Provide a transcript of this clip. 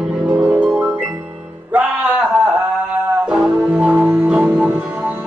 Right.